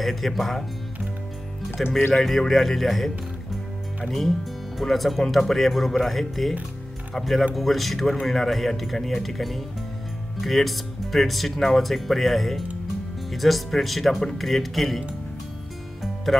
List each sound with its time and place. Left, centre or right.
0.0 s speech: centre
1.8 s speech: centre
4.1 s speech: centre
16.3 s speech: centre